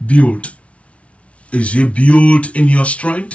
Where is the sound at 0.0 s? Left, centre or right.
Left.